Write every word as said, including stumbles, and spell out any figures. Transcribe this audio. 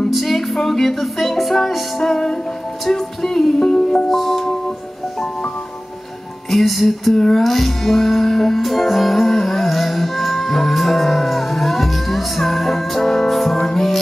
Take, forget the things I said to please. Is it the right word you designed for me?